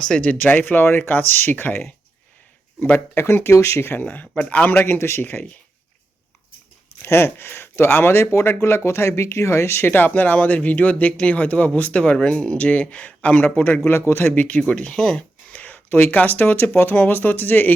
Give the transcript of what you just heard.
আছে যে ড্রাই ফ্লাওয়ারের কাজ শিখায়, বাট এখন কেউ শেখায় না, বাট আমরা কিন্তু শিখাই। হ্যাঁ, তো আমাদের প্রোডাক্টগুলো কোথায় বিক্রি হয় সেটা আপনারা আমাদের ভিডিও দেখলেই হয়তোবা বুঝতে পারবেন যে আমরা প্রোডাক্টগুলো কোথায় বিক্রি করি। হ্যাঁ, তো এই কাজটা হচ্ছে প্রথম অবস্থা হচ্ছে যে এই।